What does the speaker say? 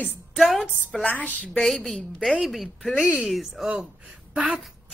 Don't splash, baby, baby, please. Oh, but.